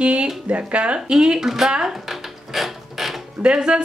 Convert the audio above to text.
De acá y va desde el